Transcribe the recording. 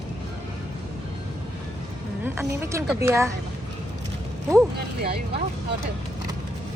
อันนี้ไม่กินกับเบียร์ อู้ เงินเหลืออยู่ว่าเอาเถอะ